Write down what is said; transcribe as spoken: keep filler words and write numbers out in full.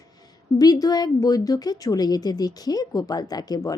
বৃদ্ধ এক বৈদ্যকে চলে যেতে দেখে গোপাল তাকে বলে।